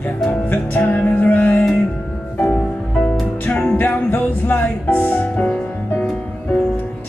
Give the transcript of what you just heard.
The time is right. Turn down those lights.